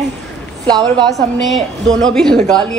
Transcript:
Flower vase हमने दोनों भी लगा लिए।